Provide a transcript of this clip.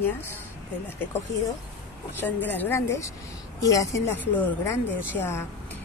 Las que he cogido son de las grandes y hacen la flor grande, o sea,